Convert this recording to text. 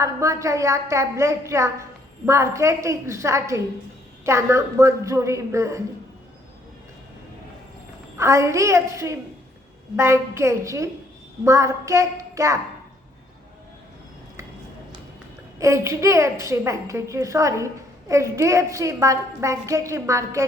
फार्माच्या या टॅबलेटच्या मार्केटिंगसाठी त्यांना मंजुरी मिळाली. IDFC बँकेची market cap, HDFC बँकेची, सॉरी, HDFC बँकेची मार्केट.